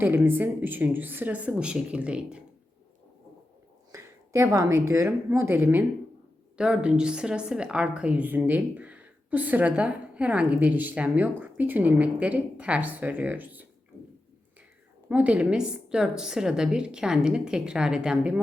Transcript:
Modelimizin 3. sırası bu şekildeydi. Devam ediyorum. Modelimin 4. sırası ve arka yüzündeyim. Bu sırada herhangi bir işlem yok. Bütün ilmekleri ters örüyoruz. Modelimiz 4 sırada bir kendini tekrar eden bir